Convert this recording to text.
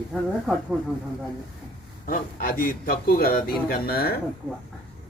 కట్టుకుంటుంటాం దాన్ని. అది తక్కువ కదా దీనికన్నా. తక్కువ.